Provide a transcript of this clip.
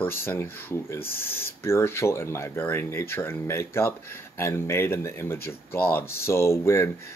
Person who is spiritual in my very nature and makeup and made in the image of God. So when